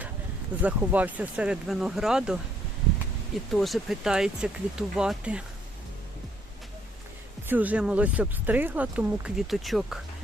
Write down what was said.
Заховався серед винограду і теж питається квітувати. Цю жимолость обстригла, тому квіточок.